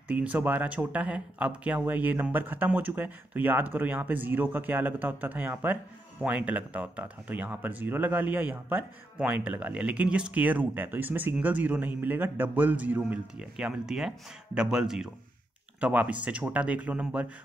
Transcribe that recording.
312 छोटा है। अब क्या हुआ है, ये नंबर खत्म हो चुका है, तो याद करो यहाँ पे ज़ीरो का क्या लगता होता था, यहाँ पर पॉइंट लगता होता था, तो यहाँ पर ज़ीरो लगा लिया, यहाँ पर पॉइंट लगा लिया। लेकिन ये स्क्वायर रूट है तो इसमें सिंगल ज़ीरो नहीं मिलेगा, डबल ज़ीरो मिलती है। क्या मिलती है, डबल ज़ीरो। तो अब आप इससे छोटा देख लो नंबर।